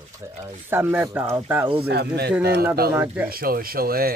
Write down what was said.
Sa me ta o ta o be te ne na do na ke. Show, show.